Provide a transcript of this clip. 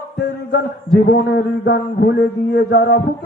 রক্তের গান, জীবনের গান ভুলে গিয়ে যারা ফুকে।